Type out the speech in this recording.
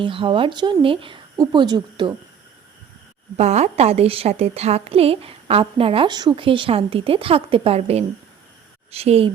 হওয়ার জন্যে উপযুক্ত বা তাদের সাথে থাকলে আপনারা সুখে শান্তিতে থাকতে পারবেন। সেই।